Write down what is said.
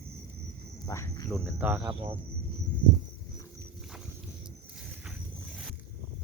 ไปลุ้นกันต่อครับผม